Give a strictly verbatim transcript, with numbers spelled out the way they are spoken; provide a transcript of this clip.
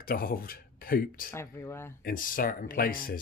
Old pooped everywhere in certain places.